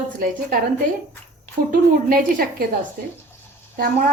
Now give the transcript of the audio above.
उचलायचे, कारण ते फुटून उडण्याची शक्यता असते. त्यामुळं.